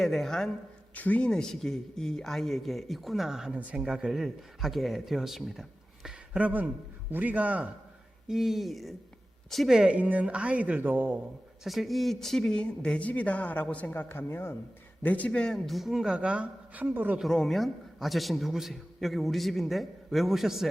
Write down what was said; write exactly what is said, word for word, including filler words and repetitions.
대한 주인의식이 이 아이에게 있구나 하는 생각을 하게 되었습니다. 여러분, 우리가 이 집에 있는 아이들도 사실 이 집이 내 집이다라고 생각하면 내 집에 누군가가 함부로 들어오면 "아저씨 누구세요? 여기 우리 집인데 왜 오셨어요?"